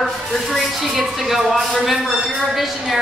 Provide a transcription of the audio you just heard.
Retreat she gets to go on. Remember, if you're a visionary,